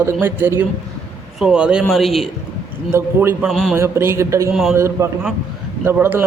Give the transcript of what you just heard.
எல்லாத்துக்குமே தெரியும். ஸோ அதே மாதிரி இந்த கூலி படமும் மிகப்பெரிய ஹிட் அடிக்கும்னு வந்து எதிர்பார்க்கலாம். இந்த படத்தில்.